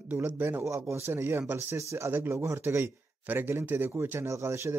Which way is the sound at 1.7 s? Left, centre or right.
Right.